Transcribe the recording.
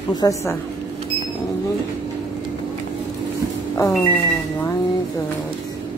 On fait ça. Oh my God.